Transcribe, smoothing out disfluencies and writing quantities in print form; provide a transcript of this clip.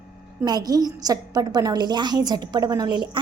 Maggi चटपट बनवलेली आहे, झटपट बनवलेली आहे.